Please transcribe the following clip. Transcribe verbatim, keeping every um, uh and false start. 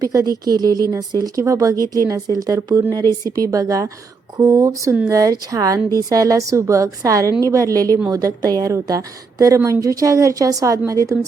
कधी केलेली नसेल किंवा बघितली नसेल तर पूर्ण रेसिपी बघा. खूप सुंदर, छान, दिसायला सुबक, सारणनी भरलेले मोदक तयार होता. तर मंजूच्या घरच्या स्वादमध्ये तुमचं.